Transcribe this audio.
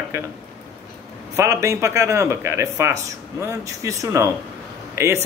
Fala bem pra caramba, cara. É fácil. Não é difícil, não. Esse